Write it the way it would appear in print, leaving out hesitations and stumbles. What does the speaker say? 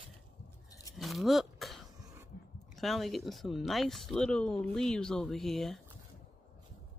And look, finally getting some nice little leaves over here.